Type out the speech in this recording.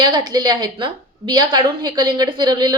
बिया घातलेल्या आहेत ना, बिया काढून हे कलिंगड फिरवलेलं.